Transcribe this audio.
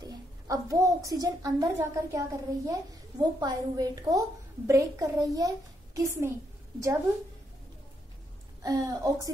हैं। अब वो ऑक्सीजन अंदर जाकर क्या कर रही है, वो पायरुवेट को ब्रेक कर रही है। किसमें, जब।